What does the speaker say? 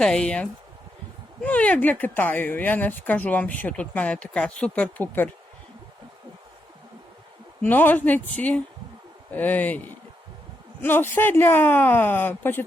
Це є. Ну, як для Китаю. Я не скажу вам, що тут в мене така супер-пупер ножниці. Ну, все для.